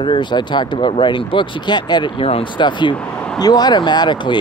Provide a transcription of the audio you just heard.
I talked about writing books. You can't edit your own stuff. You automatically